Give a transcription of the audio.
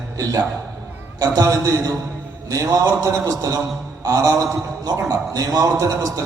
ഇല്ല. കർത്താവ് എന്ത് ചെയ്തു? നിയമാവർത്തന പുസ്തകം 6-ാമത്തെ നോക്കണ്ട, നിയമാവർത്തന പുസ്തകം.